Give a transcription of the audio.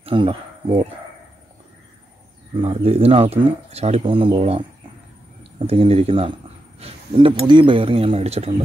ഉണ്ടോ ബോൾ? ഇതിനകത്തുനിന്ന് ചാടിപ്പോകുന്ന ബോളാണ്, അതിങ്ങനെ ഇരിക്കുന്നതാണ്. ഇതിന്റെ പുതിയ ബെയറിങ് ഞാൻ മേടിച്ചിട്ടുണ്ട്.